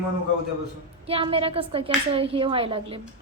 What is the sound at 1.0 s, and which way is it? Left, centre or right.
A woman's voice, centre.